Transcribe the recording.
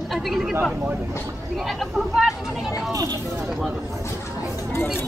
Ah, sige, sige po. Sige, buhatin mo na yun.